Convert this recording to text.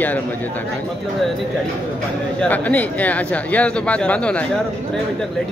11 بجے تک۔ مطلب نہیں، دیہاڑی 5 بجے، 11۔ نہیں، اچھا، 11 تو بعد بند ہونا ہے۔ 11 تو 3 بجے تک لیڈیز۔